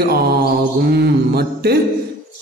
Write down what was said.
ஆகும். மட்டு.